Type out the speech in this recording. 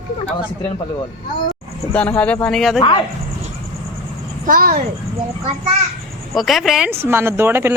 చిత్రేనపల్లి వాళ్ళు. దానికి అదే పని కదా. ఓకే ఫ్రెండ్స్, మన దూడ పిల్ల.